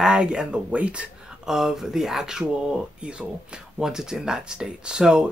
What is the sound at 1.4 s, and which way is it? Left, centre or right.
Speech, centre.